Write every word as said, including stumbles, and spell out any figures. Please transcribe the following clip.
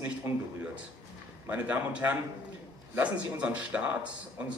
Nicht unberührt. Meine Damen und Herren, lassen Sie unseren Staat, unsere